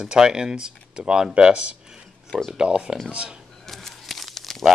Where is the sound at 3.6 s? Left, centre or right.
Centre.